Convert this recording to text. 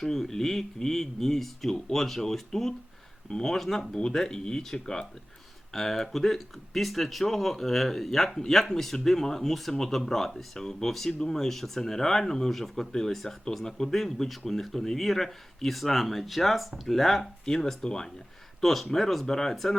Ліквідністю. Отже, ось тут можна буде її чекати. Куди, після чого, як ми сюди мусимо добратися? Бо всі думають, що це нереально, ми вже вкотилися хто зна куди, в бичку ніхто не вірить, і саме час для інвестування. Тож, ми розбираємо, це.